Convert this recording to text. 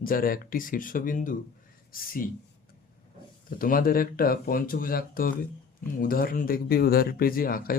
যার একটি শীর্ষবিন্দু সি। তো তোমাদের একটা পঞ্চভুজ আঁকতে হবে। উদাহরণ দেখবে, উদাহরণ পেজে আঁকাই।